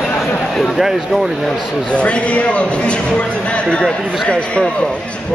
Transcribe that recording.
Yeah, the guy he's going against is Frank Aiello, please report to Matt. Pretty good. I think he just got his purple belt.